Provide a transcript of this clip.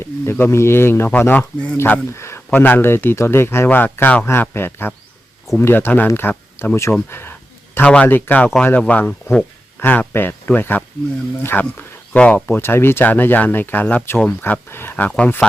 เดี๋ยวก็มีเองเนาะพ่อเนาะ แม่น ครับ แม่น พ่อนันเลยตีตัวเลขให้ว่า 958 ครับ คุ้มเดียวเท่านั้นครับท่านผู้ชม ถ้าว่าเลข 9 ก็ให้ระวัง 658 ด้วยครับ แม่นนะ ครับ ก็โปรดใช้วิจารณญาณในการรับชมครับความฝัน